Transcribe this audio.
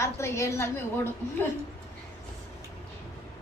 வாரத்தில் 7 நாளுமே ஓடும்.